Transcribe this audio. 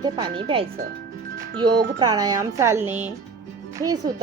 ते पाणी प्यायचं. योग, प्राणायाम, चालणे हे सुद्धा.